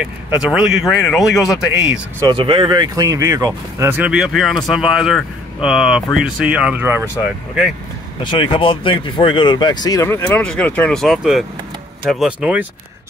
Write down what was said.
That's a really good grade. It only goes up to A's, so it's a very, very clean vehicle. And that's going to be up here on the sun visor for you to see on the driver's side. Okay, I'll show you a couple other things before we go to the back seat. And I'm just going to turn this off to have less noise.